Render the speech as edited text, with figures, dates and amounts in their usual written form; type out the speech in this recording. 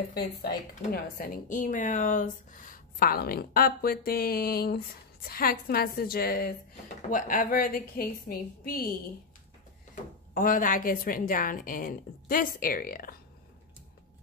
If it's like, you know, sending emails, following up with things, text messages, whatever the case may be, all that gets written down in this area.